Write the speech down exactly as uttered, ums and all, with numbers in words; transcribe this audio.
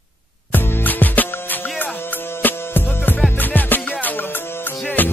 Yeah, hook up at the nappy hour. J.